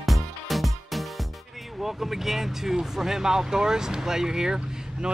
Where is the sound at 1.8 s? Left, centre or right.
Centre.